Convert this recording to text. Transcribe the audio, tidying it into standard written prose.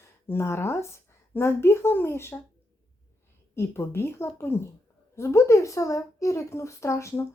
Нараз надбігла миша і побігла по нім. Збудився лев і рикнув страшно.